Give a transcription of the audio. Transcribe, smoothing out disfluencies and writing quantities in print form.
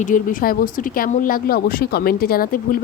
ভিডিওর বিষয়বস্তুটি কেমন লাগলো অবশ্যই কমেন্টে জানাতে ভুলবেন।